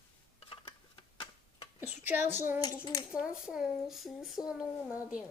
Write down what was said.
È successo? Sì, sono una.